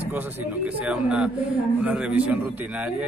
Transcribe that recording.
Cosas, sino que sea una revisión rutinaria.